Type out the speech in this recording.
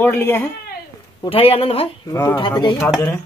तोड़ लिए हैं। उठाइए आनंद भाई, मिट्टी उठाते जाइए। उठा दे रहे हैं।